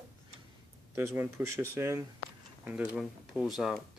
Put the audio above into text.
This one pushes in and this one pulls out.